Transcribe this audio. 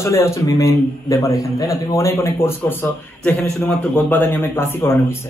আসলে হচ্ছে মেইন ব্যাপার এখানে, তাই না? তুমি অনেক অনেক কোর্স করছো যেখানে শুধুমাত্র গোদবাদা নিয়মে ক্লাসই করানো হয়েছে।